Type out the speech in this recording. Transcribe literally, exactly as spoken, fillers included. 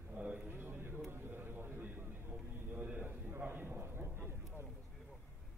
Euh, Christian Ducos qui nous a présenté des, des produits, des modèles assez variés pour l'instant.